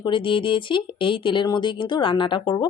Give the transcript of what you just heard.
করে দিয়ে দিয়েছি। এই তেলের মধ্যেই কিন্তু রান্নাটা করব।